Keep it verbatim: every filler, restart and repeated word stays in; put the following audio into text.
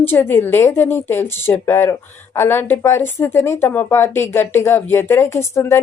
లేదని తేల్చి చెప్పారు. అలాంటి పరిస్థితిని తమ పార్టీ గట్టిగా వ్యతిరేకిస్తుందని.